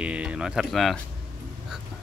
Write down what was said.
Nói thật ra.